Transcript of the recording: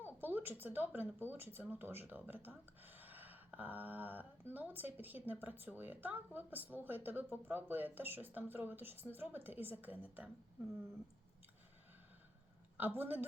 Получиться добре, не получиться, ну теж добре, так? Ну, цей підхід не працює. Так, ви послухаєте, ви попробуєте, щось там зробите, щось не зробите і закинете. Або не.